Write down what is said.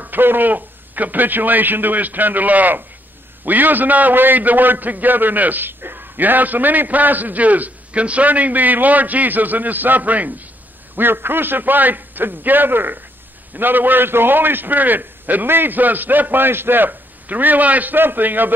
Total capitulation to his tender love. We use in our way the word togetherness. You have so many passages concerning the Lord Jesus and his sufferings. We are crucified together. In other words, the Holy Spirit that leads us step by step to realize something of the